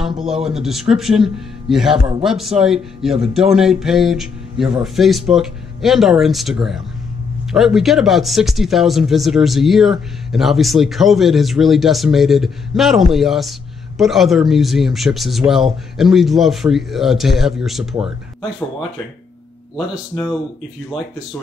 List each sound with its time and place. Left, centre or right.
0.2 s speech: centre